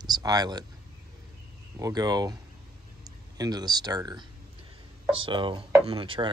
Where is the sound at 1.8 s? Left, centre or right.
Centre.